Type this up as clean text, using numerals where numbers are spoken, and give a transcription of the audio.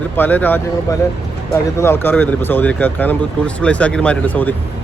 ഇതിൽ പല രാജ്യങ്ങളും പല രാജ്യത്തു നിന്ന് ആൾക്കാർ വരുന്നുണ്ട് ഇപ്പോൾ സൗദിയിലേക്ക്. കാരണം ടൂറിസ്റ്റ് പ്ലേസ് ആക്കി മാറ്റിയിട്ടുണ്ട് സൗദി.